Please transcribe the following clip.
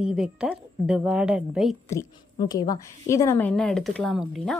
Vector divided by 3. ஓகேவா? இதை நம்ம என்ன எடுத்துக்கலாம் அப்படின்னா